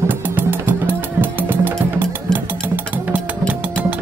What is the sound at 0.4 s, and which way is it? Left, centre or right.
Music, right.